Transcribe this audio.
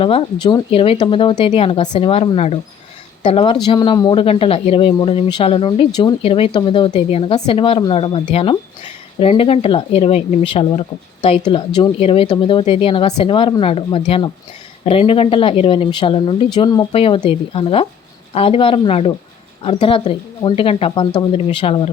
June 29వ తేదీ అనగా శనివారం నాడు తెల్లవారుజామున 3 గంటల 23 నిమిషాల నుండి జూన్ 29వ తేదీ అనగా శనివారం నాడు మధ్యాహ్నం 2 గంటల 20 నిమిషాల వరకు. తైతుల జూన్ 29వ తేదీ అనగా శనివారం నాడు మధ్యాహ్నం 2 గంటల 20 నిమిషాల నుండి జూన్ 30వ తేదీ అనగా ఆదివారం నాడు అర్ధరాత్రి 1 గంట 19 నిమిషాల వరకు.